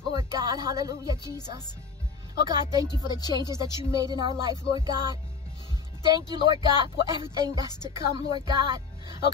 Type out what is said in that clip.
Lord God. Hallelujah, Jesus. Oh God, thank you for the changes that you made in our life, Lord God. Thank you, Lord God, for everything that's to come, Lord God. Oh